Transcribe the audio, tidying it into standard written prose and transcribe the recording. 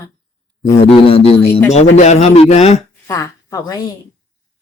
เออดีละดีละบอกมันอย่าทำอีกนะ ค่ะ เขาไม่